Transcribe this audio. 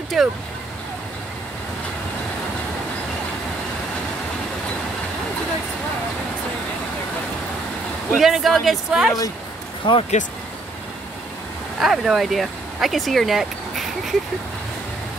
YouTube. You gonna go get splashed? Oh, guess. I have no idea. I can see your neck.